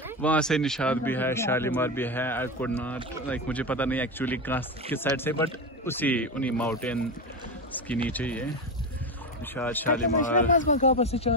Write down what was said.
वहाँ से निशात भी है, शालीमार भी है। I could not like, मुझे पता नहीं एक्चुअली कहाँ किस साइड से, बट उसी उन्हीं माउंटेन के नीचे ही है निशात, शालीमार।